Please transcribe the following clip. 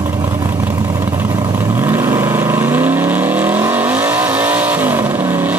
(no speech)